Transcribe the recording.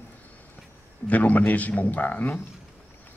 dell'umanesimo umano.